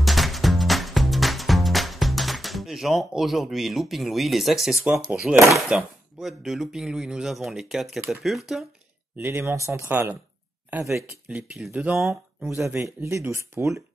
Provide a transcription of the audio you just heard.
Les gens, aujourd'hui Looping Louie, les accessoires pour jouer à 8. Boîte de Looping Louie, nous avons les 4 catapultes, l'élément central avec les piles dedans, vous avez les 12 poules.